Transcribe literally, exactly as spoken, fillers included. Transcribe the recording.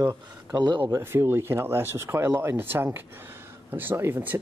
Got a little bit of fuel leaking out there, so there's quite a lot in the tank, and it's not even tipped.